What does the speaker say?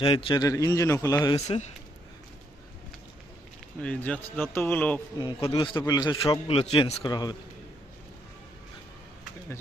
জাহিদ 4-এর ইঞ্জিনও খোলা হয়ে গেছে। এই যতগুলো ক্ষতিগ্রস্ত প্লেট আছে সবগুলো চেঞ্জ করা হবে।